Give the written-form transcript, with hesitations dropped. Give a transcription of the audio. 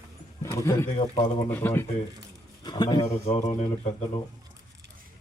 ముఖ్య అతిథిగా పాల్గొన్నటువంటి అన్నగారు, గౌరవనీయులు పెద్దలు.